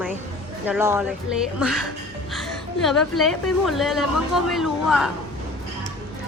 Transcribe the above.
ไหม เดี๋ยวรอเลย เละมาก เหลือแบบเละไปหมดเลยอะไรมั่งก็ไม่รู้อ่ะ